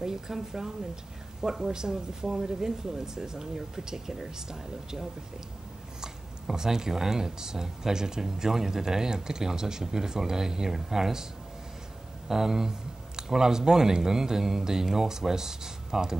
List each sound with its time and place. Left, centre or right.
0.0 s speech: centre
12.3 s speech: centre